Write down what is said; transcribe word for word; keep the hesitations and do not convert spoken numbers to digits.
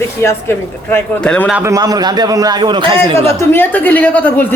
দেখি আজকে আমি ট্রাই করে। তাহলে মানে আপনি মামুর গানটি আপনার আগে মনে খাইছেন এগুলা। বাবা, তুমি এত গেলে কথা বলতে।